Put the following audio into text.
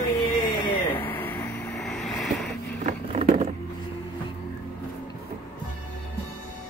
Year.